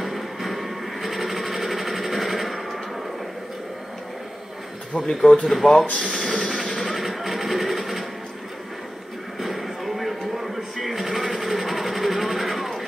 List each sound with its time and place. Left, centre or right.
0.0 s a sound: centre
4.9 s speech: centre
5.4 s speech: centre
5.9 s music: centre
9.4 s music: centre